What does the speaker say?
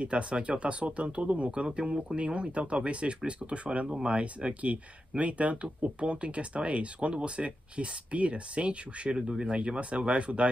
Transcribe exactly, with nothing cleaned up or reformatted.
Irritação aqui, ó, tá soltando todo o muco. Eu não tenho muco nenhum, então talvez seja por isso que eu tô chorando mais aqui. No entanto, o ponto em questão é esse. Quando você respira, sente o cheiro do vinagre de maçã, vai ajudar.